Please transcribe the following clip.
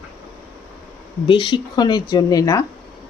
বেশিক্ষণের জন্যে না।